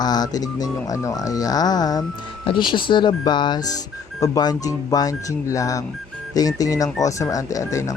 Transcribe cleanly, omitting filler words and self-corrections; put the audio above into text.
Tinignan yung ano, ayan. Nandiyan siya sa labas, pabanjing-banjing lang. Tingin-tingin ng customer, antay-antay ng